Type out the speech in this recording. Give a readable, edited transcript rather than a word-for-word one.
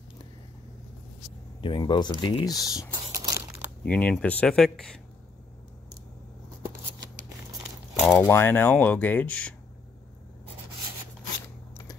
Doing both of these. Union Pacific. All Lionel, O gauge.